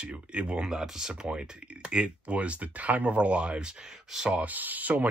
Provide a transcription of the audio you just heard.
It will not disappoint. It was the time of our lives. Saw so much.